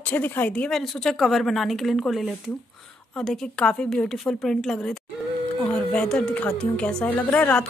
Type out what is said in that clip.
अच्छे दिखाई दिए, मैंने सोचा कवर बनाने के लिए इनको ले लेती हूँ। और देखिए काफ़ी ब्यूटीफुल प्रिंट लग रहे थे। और वेदर दिखाती हूँ कैसा है, लग रहा है रात।